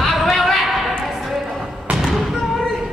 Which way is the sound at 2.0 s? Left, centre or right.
Centre.